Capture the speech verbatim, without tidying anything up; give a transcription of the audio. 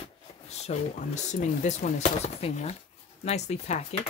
So I'm assuming this one is Josefina. Nicely packaged.